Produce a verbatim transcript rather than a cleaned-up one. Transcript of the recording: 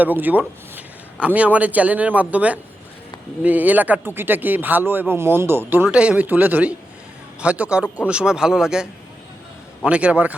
এবং জীবন। আমি আমার এই চ্যানেলের মাধ্যমে এলাকার টুকিটাকি ভালো এবং মন্দ দুটোটাই আমি তুলে ধরি। হয়তো কারো কোনো সময় ভালো লাগে, অনেকের আবার।